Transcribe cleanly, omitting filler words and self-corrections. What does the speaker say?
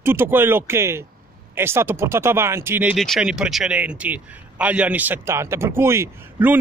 Tutto quello che è stato portato avanti nei decenni precedenti agli anni 70. Per cui l'unico